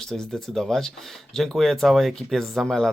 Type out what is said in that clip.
Coś zdecydować. Dziękuję całej ekipie z Zamela.